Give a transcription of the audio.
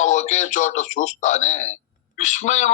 ఒకే చోట చూస్తానే విస్మయం.